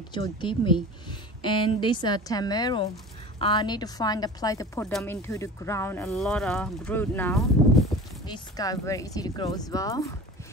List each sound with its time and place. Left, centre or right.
0.1 s speech: centre